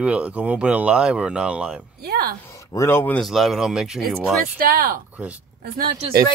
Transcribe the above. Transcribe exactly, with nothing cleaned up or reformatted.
Can we open it live or not live? Yeah. We're gonna open this live at home. Make sure you It's watch. Cristal. Chris. It's not just It's